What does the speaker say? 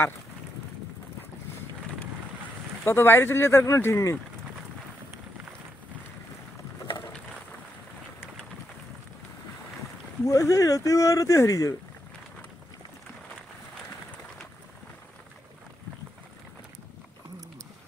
কত বাইরে চলে যায় তার কোনো ঠিক নেই। কুয়াশায় রাতে রাতে হারিয়ে যাবে।